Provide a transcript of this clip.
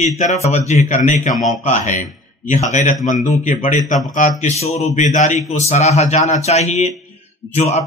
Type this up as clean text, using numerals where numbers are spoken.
तरफ तवज्जो करने का मौका है। यह गैरतमंदों के बड़े तबक़ात के शोर व बेदारी को सराहा जाना चाहिए जो।